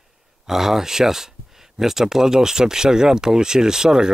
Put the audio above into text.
Ага, сейчас. Вместо плодов 150 грамм получили 40 грамм.